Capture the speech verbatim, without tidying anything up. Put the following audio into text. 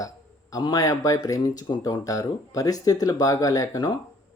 అమ్మాయి అబ్బాయి ప్రేమించుకుంటూ ఉంటారు. పరిస్థితులు బాగా లేకనో.